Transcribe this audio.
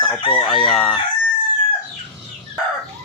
Ako po ay